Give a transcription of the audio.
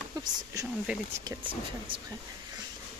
Oups, j'ai enlevé l'étiquette sans faire exprès.